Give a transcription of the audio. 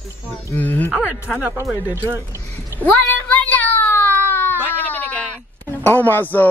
Mm-hmm. I'm ready to turn up. I'm ready to drink. What? But in a minute, gang. On my soul.